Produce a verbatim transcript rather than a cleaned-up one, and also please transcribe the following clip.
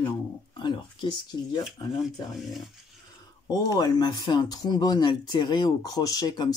Alors, qu'est-ce qu'il y a à l'intérieur? Oh, elle m'a fait un trombone altéré au crochet comme